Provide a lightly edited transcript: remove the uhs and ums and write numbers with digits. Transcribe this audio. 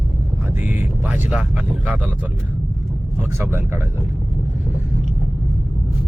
आधी भाजीला आणि राधाला चालूया, मग सबलाईन काढायला जाऊया.